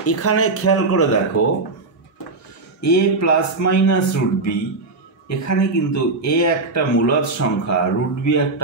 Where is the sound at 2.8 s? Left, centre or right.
Left.